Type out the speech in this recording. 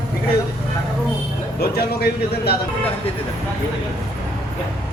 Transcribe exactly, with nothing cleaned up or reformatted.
इकडे येऊ दे. दोन चार लोक येऊ दे तर दादा. देते.